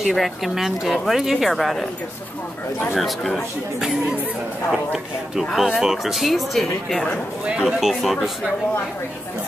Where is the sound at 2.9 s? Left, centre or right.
Centre.